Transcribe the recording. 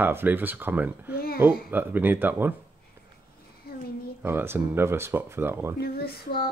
Have, leave us a comment. Yeah. Oh, we need that one. Yeah, we need Oh, that's another swap for that one. Another swap.